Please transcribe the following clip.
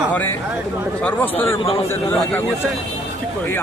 শহরে সর্বস্তরের মানুষের বিরোধিতা করছে। এই।